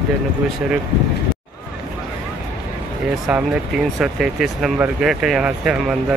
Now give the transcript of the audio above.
नबवी शरीफ। ये सामने 333 number gate है, यहाँ से हम अंदर।